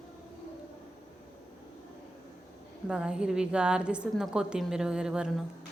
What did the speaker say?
बघा, हिरवीगार दिसतात ना कोथिंबीर वगैरे वरनं.